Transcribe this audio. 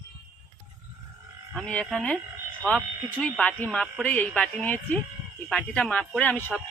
আমি এখানে সব কিছুই বাটি মাপ করে এই বাটি নিয়েছি, এই বাটিটা মাপ করে আমি সব।